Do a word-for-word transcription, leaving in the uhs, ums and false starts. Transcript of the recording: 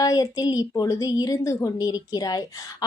இப்பொழுது இருந்து கொண்டிருக்கிறாய்.